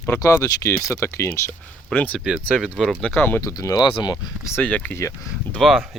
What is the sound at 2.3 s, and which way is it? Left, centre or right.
Speech, centre.